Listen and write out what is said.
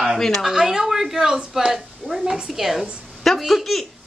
We know. I know we're girls, but we're Mexicans. Tough cookie.